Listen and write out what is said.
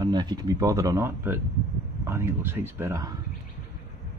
I don't know if you can be bothered or not, but I think it looks heaps better.